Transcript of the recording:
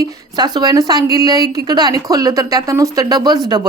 सासूबाईनं सांगितलं एकीकडं आणि खोललं तर ते आता नुसतं डबच डबल.